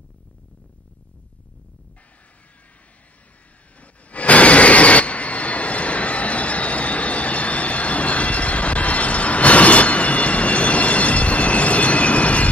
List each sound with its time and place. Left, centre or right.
3.8 s train: left